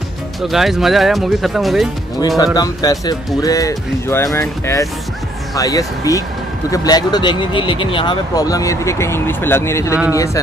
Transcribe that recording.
तो गाइस मज़ा आया, मूवी ख़त्म हो गई। मूवी ख़त्म, पैसे पूरे, enjoyment eight highest peak. क्योंकि ब्लैक विडो देखनी थी, लेकिन यहाँ पे प्रॉब्लम ये थी कि कहीं इंग्लिश पे लग नहीं रही थी, लेकिन ये।